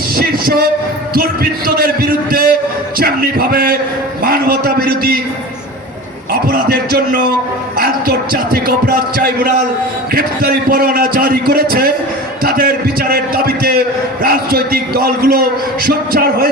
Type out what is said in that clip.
শীর্ষ দুর্বৃত্তদের বিরুদ্ধে যেমনিভাবে মানবতা বিরোধী অপরাধের জন্য আন্তর্জাতিক অপরাধ ট্রাইব্যুনাল গ্রেপ্তারি পরোয়ানা জারি করেছে, তাদের বিচারের দাবিতে রাজনৈতিক দলগুলো সোচ্চার হয়ে।